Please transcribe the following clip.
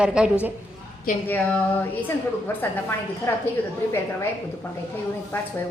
બહાર કાઢ્યું છે, કેમ કે એ છે ને થોડુંક વરસાદના પાણીથી ખરાબ થઈ ગયું તો રિપેર કરવા આપ્યું હતું, પણ કંઈ થયું નહીં, પાછું આવ્યું.